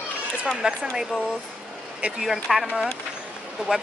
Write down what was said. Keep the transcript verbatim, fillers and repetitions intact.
It's from Lux and Labels. If you're in Panama, the website.